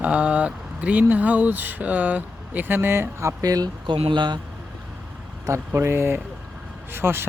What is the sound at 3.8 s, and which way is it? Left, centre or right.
Speech, right.